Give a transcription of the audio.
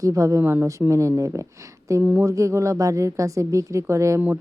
কিভাবে মানুষ মেনে নেবে? তো এই মুরগিগুলো বাড়ির কাছে বিক্রি করে।